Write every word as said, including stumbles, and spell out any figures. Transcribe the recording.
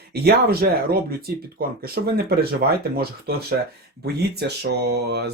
Я вже роблю ці підкормки, щоб ви не переживайте, може, хто ще боїться, що.